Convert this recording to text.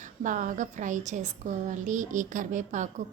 బాగా ఫ్రై చేసుకోవాలి. ఈ కరివేపాకు.